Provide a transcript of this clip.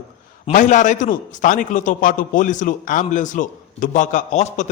మహిళా రైతును స్థానికులతో పాటు పోలీసులు అంబులెన్స్లో దుబ్బాక ఆసుపత్రి.